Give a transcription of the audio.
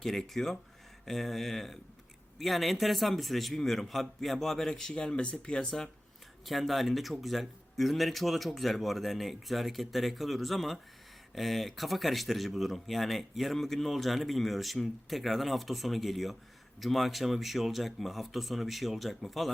Gerekiyor. Yani enteresan bir süreç, bilmiyorum. Yani bu haber akışı gelmese piyasa kendi halinde çok güzel. Ürünlerin çoğu da çok güzel bu arada. Yani güzel hareketler yakalıyoruz ama kafa karıştırıcı bu durum. Yani yarın bugün ne olacağını bilmiyoruz. Şimdi tekrardan hafta sonu geliyor. Cuma akşamı bir şey olacak mı? Hafta sonu bir şey olacak mı falan.